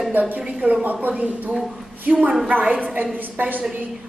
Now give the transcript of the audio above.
The curriculum according to human rights and especially